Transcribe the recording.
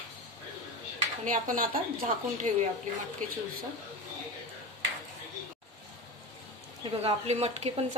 आणि आपण आता झाकून ठेवूया आपली मटकीची उसळ. हे बघा, आपली मटकी पण.